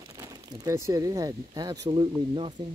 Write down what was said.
Like I said, it had absolutely nothing.